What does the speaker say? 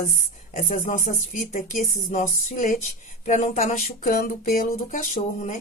Essas nossas fitas aqui, esses nossos filetes, pra não tá machucando o pelo do cachorro, né?